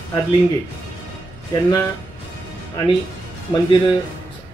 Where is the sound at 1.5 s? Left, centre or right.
Centre.